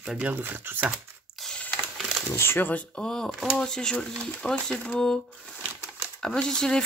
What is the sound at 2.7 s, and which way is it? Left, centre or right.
Speech, left.